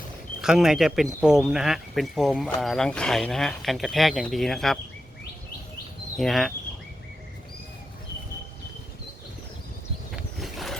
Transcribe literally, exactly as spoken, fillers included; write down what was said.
ข้างในจะเป็นโฟมนะฮะ เป็นโฟมอ่ารังไข่นะฮะกันกระแทกอย่างดีนะครับ นี่นะฮะ